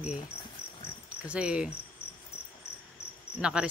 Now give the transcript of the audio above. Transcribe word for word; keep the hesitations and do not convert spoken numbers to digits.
Eh. Kasi, naka